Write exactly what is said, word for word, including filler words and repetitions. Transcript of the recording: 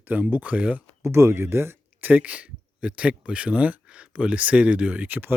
Bu kaya bu bölgede tek ve tek başına böyle seyrediyor. İki.